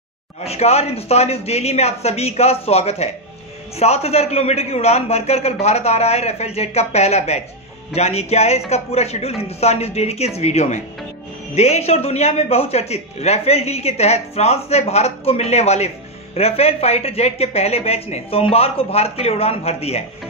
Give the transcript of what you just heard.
नमस्कार, Hindustan news daily में आप सभी का स्वागत है। 7000 किलोमीटर की उड़ान भरकर कल भारत आ रहा है राफेल जेट का पहला बैच। जानिए क्या है इसका पूरा schedule Hindustan news daily की इस वीडियो में। देश और दुनिया में बहुचर्चित राफेल डील के तहत फ्रांस से भारत को मिलने वाले Rafale fighter jet के पहले बैच ने सोमवार को भारत के लिए उड़ान भर दी है।